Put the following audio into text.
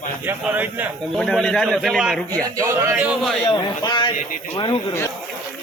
એક વાર ને. બનાવી લીધા એટલે થેલીમાં રૂપિયા. 14, 5. અમારે શું કરવાનું?